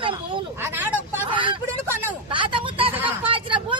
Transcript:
భూములు. ఆనాడు ఇప్పుడు కొన్నాము. తాత ముత్తాత సంపాదించిన భూమి.